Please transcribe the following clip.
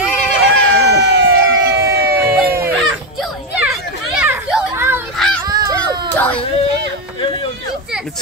Do it! Yeah! Yeah! Do it! Do it!